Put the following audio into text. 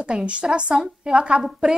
Eu tenho distração, eu acabo